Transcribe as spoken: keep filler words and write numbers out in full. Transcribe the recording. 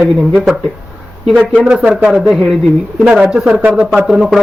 ನಿಮಗೆ ಕೊಟ್ಟೆ. ಈಗ ಕೇಂದ್ರ ಸರ್ಕಾರದ ಹೇಳಿದೀವಿ. ಇನ್ನು ರಾಜ್ಯ ಸರ್ಕಾರದ ಪಾತ್ರನೂ ಕೂಡ.